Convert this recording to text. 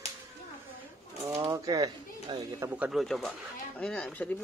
Oke, ayo kita buka dulu coba. Ini bisa dibuka.